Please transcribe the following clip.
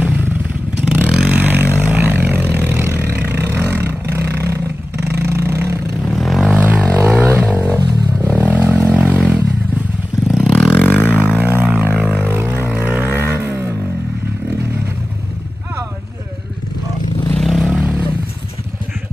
Oh, no.